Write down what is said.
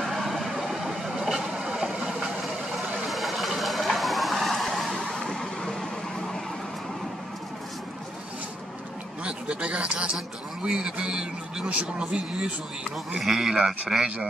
No, tú te pegas hasta la Santa, ¿no, Luis? Después de noche con los vídeos y eso, y no. Sí, la estrella.